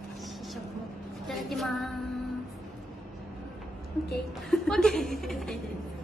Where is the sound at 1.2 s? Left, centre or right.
Centre.